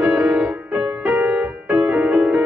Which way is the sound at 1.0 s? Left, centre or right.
Centre.